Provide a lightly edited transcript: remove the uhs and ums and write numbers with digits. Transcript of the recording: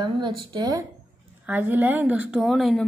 come வச்சுட்டு அதில் இந்த ஸ்டோனை இந்த